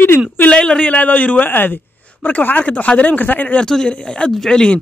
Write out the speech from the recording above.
Ilaa Real aad yiri waa aaday. Marka waxaa dareemi kartaa in ciyaartooyda ay aad u jecel yihiin.